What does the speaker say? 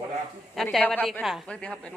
อาจารย์ใจสวัสดีค่ะ สวัสดีครับ